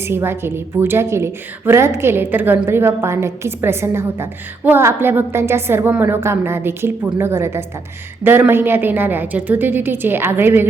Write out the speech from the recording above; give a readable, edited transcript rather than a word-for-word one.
सेवा केली, पूजा केली, व्रत केले तर गणपती बाप्पा नक्कीच प्रसन्न होतात व आपल्या भक्तांच्या सर्व मनोकामना देखील पूर्ण करत असतात. दर महिन्यात येणाऱ्या चतुर्थी तिथीचे आगळे वेगळे.